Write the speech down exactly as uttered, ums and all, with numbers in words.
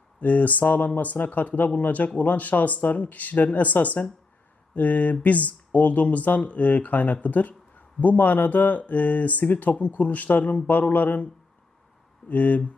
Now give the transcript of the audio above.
e, sağlanmasına katkıda bulunacak olan şahısların, kişilerin esasen e, biz olduğumuzdan e, kaynaklıdır. Bu manada e, sivil toplum kuruluşlarının, baroların, e,